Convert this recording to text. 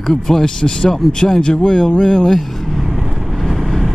Good place to stop and change a wheel, really.